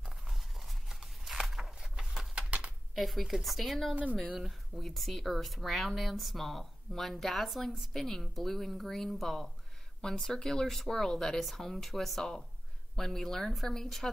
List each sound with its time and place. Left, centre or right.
0.0 s a sound: centre
2.3 s bird: right
2.9 s speech: centre
3.9 s speech: right
4.4 s speech: centre